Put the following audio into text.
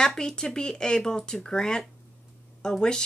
Happy to be able to grant a wish.